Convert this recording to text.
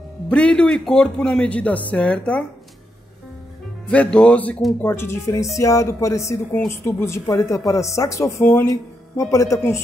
Brilho e corpo na medida certa. V12 com um corte diferenciado, parecido com os tubos de palheta para saxofone. Uma palheta com